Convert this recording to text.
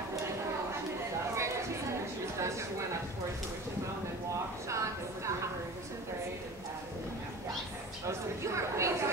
When she was done, she went up towards the wishing well and then walked and walked over to her and just prayed and patted and. Those were You are way too.